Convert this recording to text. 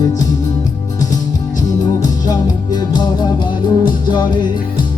ঝিনুক শামুকে ভরা বালুর চরে।